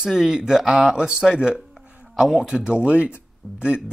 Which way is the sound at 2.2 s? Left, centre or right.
Centre.